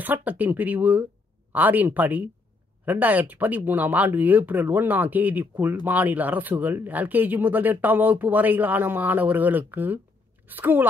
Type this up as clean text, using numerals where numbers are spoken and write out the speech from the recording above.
சட்டத்தின் பிரிவு 6 படி 2013ஆம் ஆண்டு ஏப்ரல் 1ஆம் தேதிக்குள் மாநில அரசுகள் LKG முதல் 8ஆம் வகுப்பு வரையிலான மாணவர்களுக்கு ஸ்கூல்.